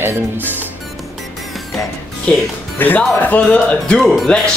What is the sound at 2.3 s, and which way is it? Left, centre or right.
Speech, centre.